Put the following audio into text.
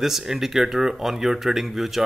This indicator on your TradingView chart.